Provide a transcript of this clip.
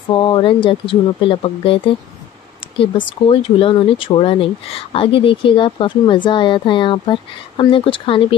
फ़ौरन जाके झूलों पे लपक गए थे कि बस कोई झूला उन्होंने छोड़ा नहीं। आगे देखिएगा आप, काफ़ी मज़ा आया था यहाँ पर। हमने कुछ खाने पीने।